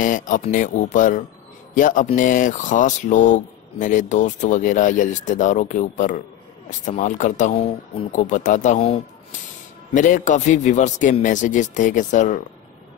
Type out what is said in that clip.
अपने ऊपर या अपने ख़ास लोग, मेरे दोस्त वगैरह या रिश्तेदारों के ऊपर इस्तेमाल करता हूँ, उनको बताता हूँ। मेरे काफ़ी व्यूवर्स के मैसेजेस थे कि सर।